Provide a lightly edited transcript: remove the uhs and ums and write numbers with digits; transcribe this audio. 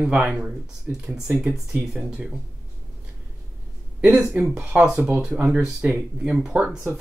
Vine roots it can sink its teeth into. It is impossible to understate the importance of